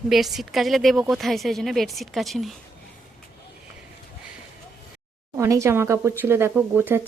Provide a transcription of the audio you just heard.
Bedsheet কাচলে দেবো কোথায়, সেই জন্য বেডশিট কাচিনি। অনেক জামা কাপড় ছিল দেখো গোছাচ্ছি।